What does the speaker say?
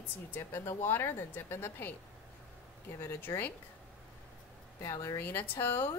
You dip in the water, then dip in the paint. Give it a drink. Ballerina toes.